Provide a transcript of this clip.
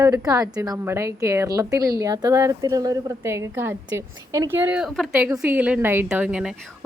ഒരു കാറ്റ്, നമ്മുടെ കേരളത്തിലില്ലാത്ത തരത്തിലുള്ളൊരു പ്രത്യേക കാറ്റ്. എനിക്കൊരു പ്രത്യേക ഫീൽ ഉണ്ടായിട്ടോ ഇങ്ങനെ.